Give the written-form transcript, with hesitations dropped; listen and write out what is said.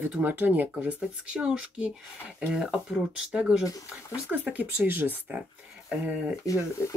Wytłumaczenie, jak korzystać z książki. Oprócz tego, że to wszystko jest takie przejrzyste.